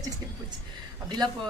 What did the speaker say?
போச்சு. அப்படிலாம்.